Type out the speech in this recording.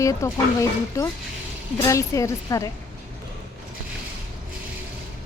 ತೊಗೊಂಡು ಒಯ್ದ್ಬಿಟ್ಟು ಇದ್ರಲ್ಲಿ ಸೇರಿಸ್ತಾರೆ.